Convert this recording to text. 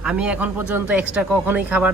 আমি এখন পর্যন্ত এক্সট্রা কখনোই খাবার